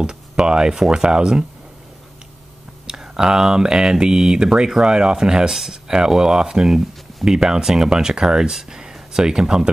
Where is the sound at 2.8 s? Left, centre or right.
Centre.